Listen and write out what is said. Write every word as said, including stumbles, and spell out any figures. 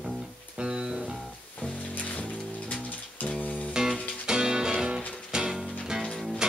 (no speech)